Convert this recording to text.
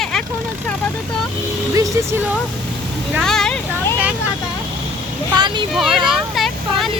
এখন হচ্ছে আপাতত বৃষ্টি ছিল, আর পানি ভরা। রাস্তায় পানি।